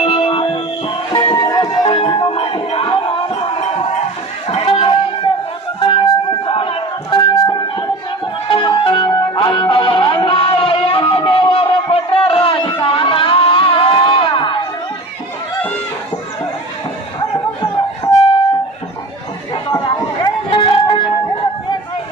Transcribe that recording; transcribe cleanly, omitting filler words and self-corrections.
ಅಂತವರನ್ನ ದೇವರು ಕೊಟ್ಟರು ಅಧಿಕಾರ.